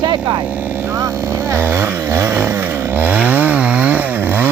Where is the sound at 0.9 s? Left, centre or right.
Right.